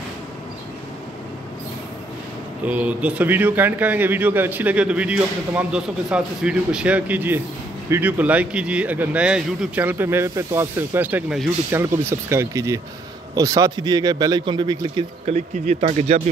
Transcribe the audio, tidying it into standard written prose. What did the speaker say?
तो दोस्तों वीडियो का एंड करेंगे। वीडियो अगर अच्छी लगे तो वीडियो अपने तमाम दोस्तों के साथ इस वीडियो को शेयर कीजिए, वीडियो को लाइक कीजिए। अगर नए हैं यूट्यूब चैनल पे मेरे पे तो आपसे रिक्वेस्ट है कि मैं यूट्यूब चैनल को भी सब्सक्राइब कीजिए और साथ ही दिए गए बेल आइकन पे भी क्लिक कीजिए ताकि जब भी।